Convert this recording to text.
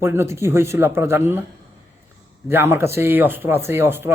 পরিণতি কি হয়েছিল আপনারা জানেন না? যে আমার কাছে এই অস্ত্র আছে, এই অস্ত্র।